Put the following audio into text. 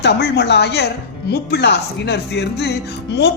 தமிழ் மலாயர் மூப்பிலா சீனர் சேர்ந்து.